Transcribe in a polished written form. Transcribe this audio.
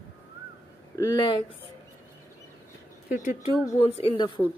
Legs, 52 bones in the foot.